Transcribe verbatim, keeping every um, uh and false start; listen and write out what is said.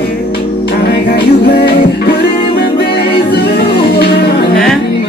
I like how you play, put it in my face, ooh.